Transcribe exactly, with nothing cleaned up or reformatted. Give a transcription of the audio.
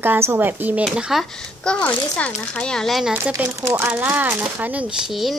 การส่งแบบอีเมลนะคะ ก็ของที่สั่งนะคะ อย่างแรกนะจะเป็นโคอาล่านะคะหนึ่งชิ้น